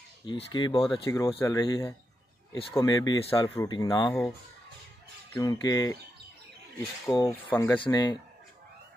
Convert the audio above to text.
इसकी भी बहुत अच्छी ग्रोथ चल रही है। इसको मे भी इस साल फ्रूटिंग ना हो क्योंकि इसको फंगस ने।